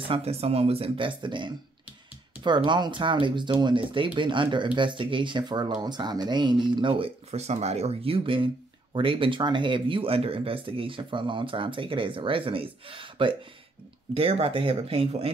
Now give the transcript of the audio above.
Something someone was invested in. For a long time, they was doing this. They've been under investigation for a long time, and they ain't even know it for somebody. Or they've been trying to have you under investigation for a long time. Take it as it resonates. But they're about to have a painful ending.